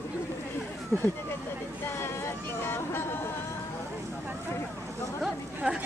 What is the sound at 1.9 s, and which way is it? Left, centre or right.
Vehicle, left.